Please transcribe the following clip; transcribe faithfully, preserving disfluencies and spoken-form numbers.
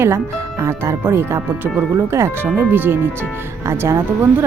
এলাম, আর তারপর এই কাপড় চোপড়গুলোকে একসঙ্গে ভিজিয়ে নিচ্ছি। আর জানো তো বন্ধুরা।